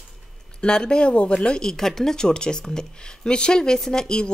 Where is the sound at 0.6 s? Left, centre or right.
Centre.